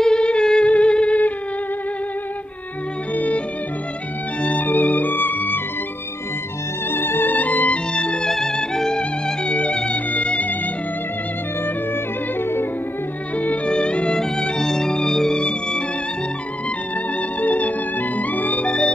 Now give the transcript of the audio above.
(no speech)